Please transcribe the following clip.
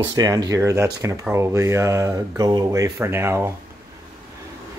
Stand here, that's going to probably go away for now.